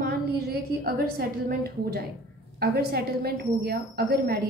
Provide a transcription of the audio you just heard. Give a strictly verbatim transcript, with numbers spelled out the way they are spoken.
मान लीजिए कि अगर सेटलमेंट हो जाए, अगर सेटलमेंट हो गया, अगर।